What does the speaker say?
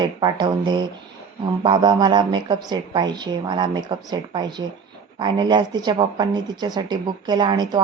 Set पाठवून दे बाबा, मला मेकअप सेट पाहिजे, मला मेकअप सेट पाहिजे. फायनली आज तिच्या पप्पांनी तिच्यासाठी बुक केला आणि तो.